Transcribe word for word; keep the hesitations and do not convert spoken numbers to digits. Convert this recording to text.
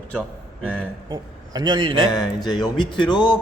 없죠. 네. 어, 안 열리네. 네, 이제 요 밑으로.